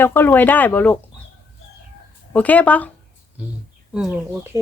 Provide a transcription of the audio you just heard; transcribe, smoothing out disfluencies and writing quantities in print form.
ยวก็รวยได้บ่ลูก โอเคปะ อืม โอเค